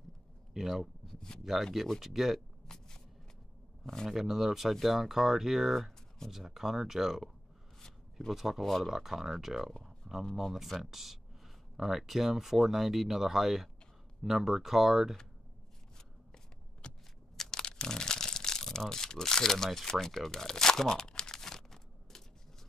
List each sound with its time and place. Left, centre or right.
0.5 s a sound: centre
1.6 s speech: centre
2.6 s shuffling cards: centre
3.8 s speech: centre
4.1 s speech: centre
8.3 s speech: centre
8.6 s speech: centre
8.9 s speech: centre
9.8 s a sound: centre
10.3 s speech: centre
16.8 s a sound: left
17.4 s crumpling: centre
18.9 s speech: centre
20.2 s crumpling: centre